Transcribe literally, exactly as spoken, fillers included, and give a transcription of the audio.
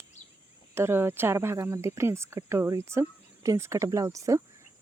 तर चार भागामध्ये प्रिन्स कटोरीचं, प्रिन्स कट ब्लाऊजचं.